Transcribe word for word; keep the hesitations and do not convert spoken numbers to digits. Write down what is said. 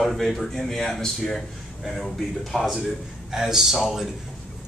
Water vapor in the atmosphere, and it will be deposited as solid.